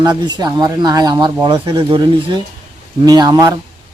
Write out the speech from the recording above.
না দিছে আমারে, না হয় আমার বড় ছেলে ধরে নিছে, নিয়ে আমার।